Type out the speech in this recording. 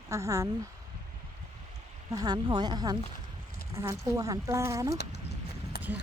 อาหารหอยอาหารปูอาหารปลาเนาะ